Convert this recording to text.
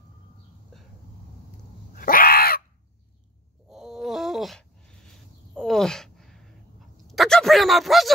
Ah! Oh. Oh. Don't you pee in my pussy!